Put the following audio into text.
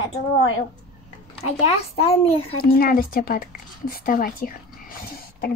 А я остальные хочу. Не надо, Степа, доставать их.